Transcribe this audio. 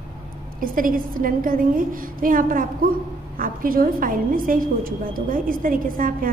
इस तरीके से डन कर देंगे तो यहाँ पर आपको आपकी जो है फाइल में सेव हो चुका है। तो गाइस इस तरीके से आप यहाँ।